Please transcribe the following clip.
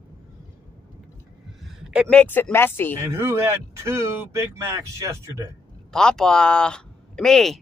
It makes it messy. And who had 2 Big Macs yesterday? Papa. Me.